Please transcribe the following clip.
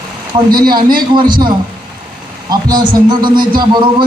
पण गेली अनेक वर्ष आपल्या संघटनेच्या बरोबर.